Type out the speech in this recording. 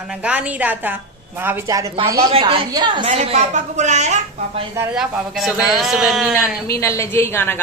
गाना गा नहीं रहा था, वहाँ बेचारे पापा बैठे, मैंने पापा को बुलाया, पापा इधर जा, पापा कह सुबह सुबह मीनल ने यही गाना।